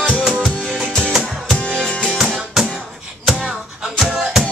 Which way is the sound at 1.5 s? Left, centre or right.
Centre.